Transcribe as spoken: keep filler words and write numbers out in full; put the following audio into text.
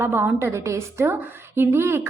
బాగుంటుంది టేస్ట్. ఇది.